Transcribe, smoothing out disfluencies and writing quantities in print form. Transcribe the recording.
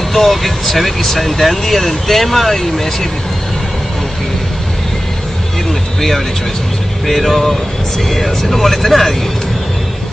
Todo que se ve que se entendía del tema y me decía que como que era una estupidez haber hecho eso, no sé. Pero sí, o sea, no molesta a nadie.